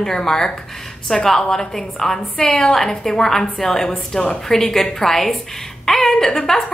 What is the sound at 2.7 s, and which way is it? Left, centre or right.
A woman's voice, centre.